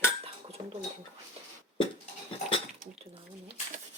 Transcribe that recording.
딱 그 정도면 된 것 같아. 밑에 나오네.